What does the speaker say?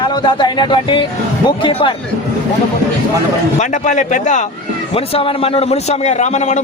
దాత అయినటువంటి book keeper Bandapalli పెద్ద మునిస్వామి మన్నుడు మునిస్వామి గారు రామన్న.